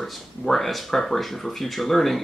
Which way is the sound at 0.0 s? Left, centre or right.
Centre.